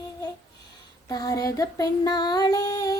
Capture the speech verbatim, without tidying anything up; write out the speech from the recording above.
താരക പെണ്ണാളെ.